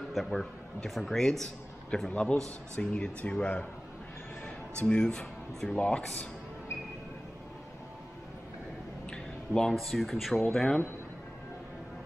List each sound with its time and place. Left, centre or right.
0.1 s a man's voice: centre
4.7 s a man's voice: centre
9.1 s a man's voice: centre